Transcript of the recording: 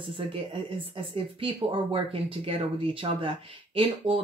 Is as if people are working together with each other in order.